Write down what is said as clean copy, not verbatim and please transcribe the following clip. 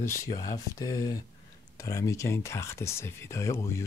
37. دارم یکی این تخت سفیدهای OU.